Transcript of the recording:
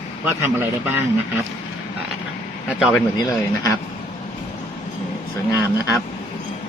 ว่าทำอะไรได้บ้างนะครับ หน้าจอเป็นแบบนี้เลยนะครับ สวยงามนะครับ